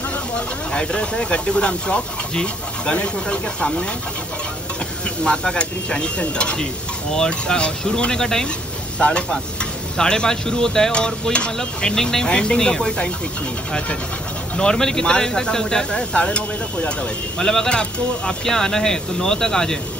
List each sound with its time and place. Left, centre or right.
0.7 s speech: centre
5.0 s speech: centre
14.6 s speech: centre